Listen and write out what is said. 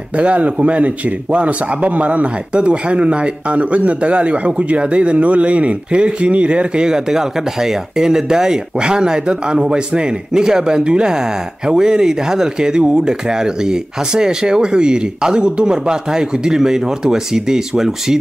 Dagaalna kumaanan jirin, waanu sacaba marannahay. Dad waxaynu nahay aanu cidna dagaal iyo waxba ku jira haddaydan noo laynayn, reerkiinnii reerka iyagaa dagaal ka dhexeeya ee na daaya, waxaan nahay dad aan hubaysnayn. Ninka abbaanduulaha ahaa haweenayda hadalkeedii wuu u dhagraariciyey, hase yeeshee wuxuu yidhi: adigu dumar baa tahay, ku dili mayno, horta waa sii days, waa lagu sii.